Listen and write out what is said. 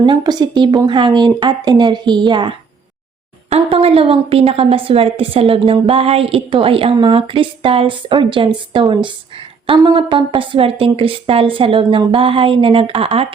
Ng positibong hangin at enerhiya. Ang pangalawang pinakamaswerte sa loob ng bahay, ito ay ang mga crystals or gemstones. Ang mga pampaswerteng kristal sa loob ng bahay na nag-aakit